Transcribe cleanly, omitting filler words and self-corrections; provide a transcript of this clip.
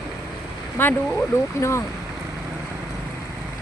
มาดูดูพี่น้อง